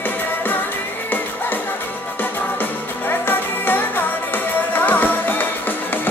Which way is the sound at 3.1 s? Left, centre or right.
Left.